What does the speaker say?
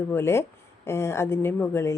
അതുപോലെ അതിന്റെ മുകളിൽ.